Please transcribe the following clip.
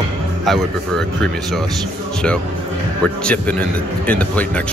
I would prefer a creamy sauce. So we're dipping in the plate next.